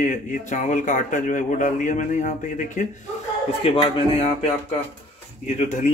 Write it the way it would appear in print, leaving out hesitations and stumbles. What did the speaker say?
ये चावल का आटा जो है वो डाल दिया मैंने यहाँ पे, ये देखिए। उसके बाद मैंने यहाँ पे आपका ये जो धनिया।